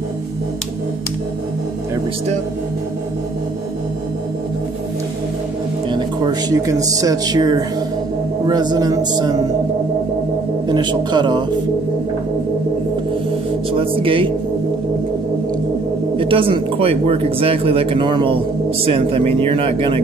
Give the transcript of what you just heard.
Every step. And of course you can set your resonance and initial cutoff. So that's the gate. It doesn't quite work exactly like a normal synth. I mean, you're not going to